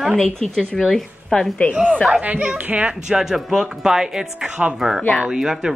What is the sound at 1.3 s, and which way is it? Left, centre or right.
Speech, left.